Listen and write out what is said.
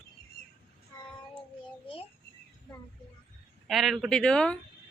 ಯಾರು ಹೇಳ್ಕೊಟ್ಟಿದ್ದು?